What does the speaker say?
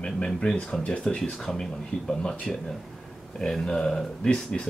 Membrane is congested, she's coming on heat, but not yet. Yeah. And this is